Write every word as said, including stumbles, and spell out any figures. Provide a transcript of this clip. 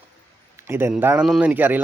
ഇതെന്താണെന്നൊന്നും എനിക്കറിയില്ല.